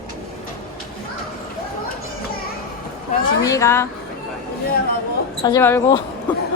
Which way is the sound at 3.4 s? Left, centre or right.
Centre.